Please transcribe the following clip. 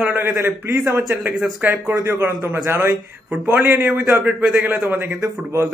ভালো লাগে তাহলে প্লিজ আমার চ্যানেলটাকে সাবস্ক্রাইব করে দিও, কারণ তোমরা জানোই ফুটবল নিয়ে নিয়মিত আপডেট পেতে গেলে তোমাদের কিন্তু ফুটবল।